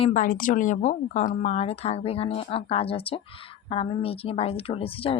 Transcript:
আমি বাড়িতে চলে যাব, কারণ মা আরে থাকবে, এখানে কাজ আছে। আর আমি মেয়েকে নিয়ে বাড়িতে চলে এসেছি। আর